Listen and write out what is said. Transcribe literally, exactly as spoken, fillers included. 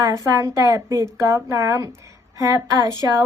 ฟันแต่ปิดก๊อกน้ำ Have a shower.